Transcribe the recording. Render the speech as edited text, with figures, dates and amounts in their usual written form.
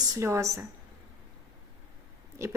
Сльози. І